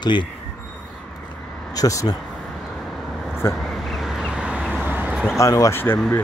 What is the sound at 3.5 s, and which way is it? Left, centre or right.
Vehicle, centre.